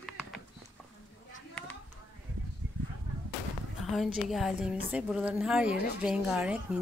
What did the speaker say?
Daha önce geldiğimizde buraların her yeri rengarenk.